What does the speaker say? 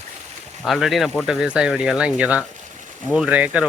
Already நான் போட்ட விவசாய வீடியோலாம் இங்கே தான். 3.5 ஏக்கர்.